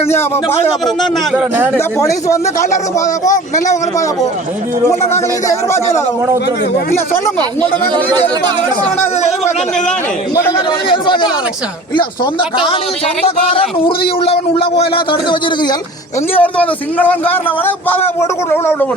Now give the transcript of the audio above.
பாதுகாப்பு. இந்த போலீஸ் வந்து கள்ளருக்கு பாதுகாப்போம், நல்லவங்களுக்கு பாதுகாப்போம். உங்கள்ட்ட நாங்கள் நீதி எதிர்பார்க்கல. இல்ல சொல்லுங்க, உங்கள்ட்ட நாங்கள் நீதி எதிர்பார்க்கல. உங்கள்ட்ட நாங்கள் நீதி எதிர்பார்க்கல. இல்ல சொந்த காணி சொந்தக்காரன் உறுதி உள்ளவன் உள்ள போயெல்லாம் தடுத்து வச்சிருக்கிறீர்கள். எங்கேயோ இருந்து வந்த சிங்களவன் காரணம் வர பாதுகாப்பு போட்டு உள்ள உள்ள.